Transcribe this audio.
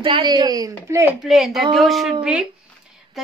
Plain. Plain. That there should be.